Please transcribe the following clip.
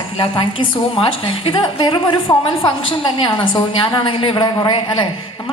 Thank you so much. ഇത് വെറും ഒരു ഫോർമൽ ഫംഗ്ഷൻ തന്നെയാണ്. സോ ഞാനാണെങ്കിലും ഇവിടെ കുറേ, അല്ലേ, നമ്മൾ.